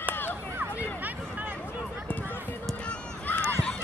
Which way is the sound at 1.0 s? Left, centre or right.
Right.